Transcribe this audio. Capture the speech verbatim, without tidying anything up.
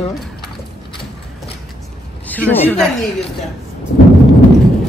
Şurada şurada. Niye göster?